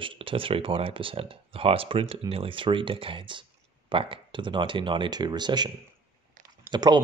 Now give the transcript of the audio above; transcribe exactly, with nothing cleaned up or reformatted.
To three point eight percent, the highest print in nearly three decades, back to the nineteen ninety-two recession. The problem